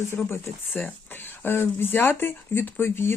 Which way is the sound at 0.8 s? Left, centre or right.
Left.